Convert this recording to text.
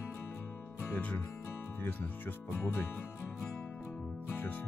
Опять же, интересно, что с погодой. Сейчас.